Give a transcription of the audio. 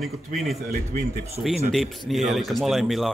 Niinku twinit eli twin tip sukset. Twin tips, niin, eli molemmilla.